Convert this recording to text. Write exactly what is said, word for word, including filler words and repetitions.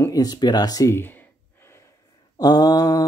Inspirasi. Uh,